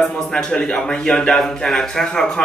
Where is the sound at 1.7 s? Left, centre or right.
Centre.